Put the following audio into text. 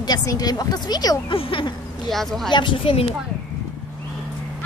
Deswegen drehen wir auch das Video. Ja, so halt. Wir haben schon 4 Minuten.